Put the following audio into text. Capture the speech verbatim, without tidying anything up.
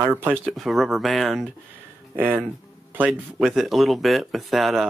I replaced it with a rubber band and played with it a little bit with that uh,